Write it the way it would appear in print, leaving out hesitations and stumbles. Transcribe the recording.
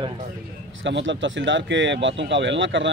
इसका मतलब तहसीलदार के बातों का अवहेलना कर रहे हैं।